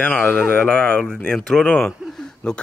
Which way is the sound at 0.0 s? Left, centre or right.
Centre.